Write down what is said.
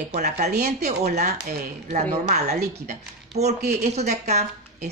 Con la caliente o la normal, la líquida. Porque esto de acá.